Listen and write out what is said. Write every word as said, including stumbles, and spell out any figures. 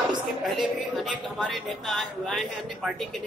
इसके पहले भी अनेक हमारे नेता आए हैं, अन्य पार्टी के।